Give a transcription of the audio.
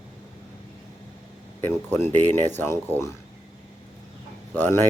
เป็นคนดีในสังคม สอนให้